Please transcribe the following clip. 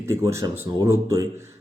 कित्येक वर्षापासून ओळखतोय.